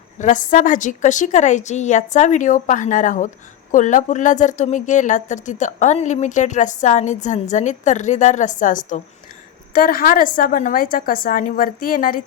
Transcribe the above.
रस्सा भाजी कशी करायची याचा व्हिडिओ पाहणार आहोत. कोल्हापूरला जर तुम्ही गेलात तर तिथं अनलिमिटेड रस्सा आणि झणझणीत तर्रीदार रस्सा असतो. तर हा रस्सा बनवायचा कसा आणि वरती येणारी